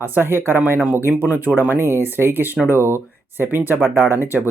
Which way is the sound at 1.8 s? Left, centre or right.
Right.